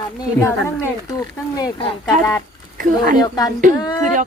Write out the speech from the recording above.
นี่เราทั้งเลขตูบทั้งเลขกระดาษ คืออัน เดียวกัน คือเดียว